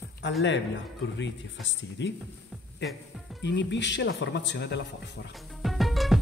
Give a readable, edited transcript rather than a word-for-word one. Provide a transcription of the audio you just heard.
Allevia pruriti e fastidi e inibisce la formazione della forfora.